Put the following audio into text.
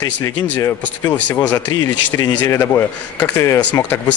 Третьей легенде поступила всего за 3 или 4 недели до боя. Как ты смог так быстро?